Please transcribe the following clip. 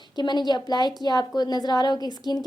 कि मैंने ये अप्लाई किया, आपको नज़र आ रहा हो कि स्किन।